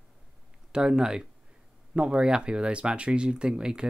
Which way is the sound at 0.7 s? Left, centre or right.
Centre.